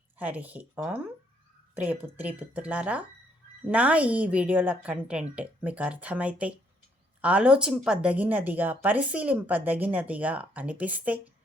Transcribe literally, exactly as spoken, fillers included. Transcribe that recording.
హరి ఓం. ప్రియపుత్రి పుత్రులారా, నా ఈ వీడియోల కంటెంట్ మీకు అర్థమైతే, ఆలోచింపదగినదిగా, పరిశీలింపదగినదిగా అనిపిస్తే.